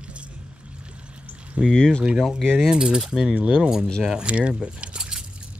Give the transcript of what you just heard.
We usually don't get into this many little ones out here, but